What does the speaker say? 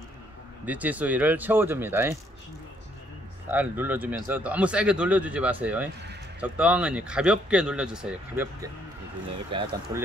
Rich soil을 채워줍니다. 잘 눌러주면서 너무 세게 눌러주지 마세요. 적당히 가볍게 눌러주세요. 가볍게 이렇게 약간 돌려.